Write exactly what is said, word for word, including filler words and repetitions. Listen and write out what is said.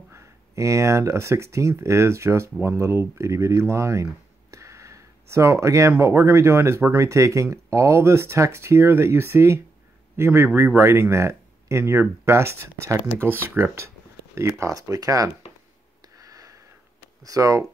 and a sixteenth is just one little itty bitty line. So again, what we're gonna be doing is we're gonna be taking all this text here that you see, you're gonna be rewriting that in your best technical script that you possibly can. So